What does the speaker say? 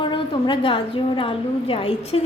তোমরা গাজর, আলু যা ইচ্ছে।